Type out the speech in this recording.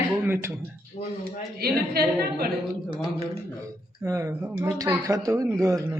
બહુ મીઠું. એને ફેર ના પડે. વાંધો નહીં આવે. હા, મીઠાઈ ખાતો હોય ને ઘરને.